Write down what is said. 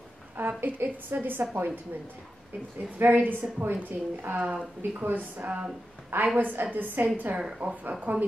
It's a disappointment. It's very disappointing because I was at the center of a committee.